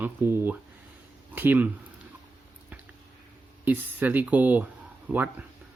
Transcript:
งปู่ ทิม อิสริโก วัด